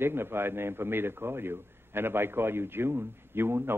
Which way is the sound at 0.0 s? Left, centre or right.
Right.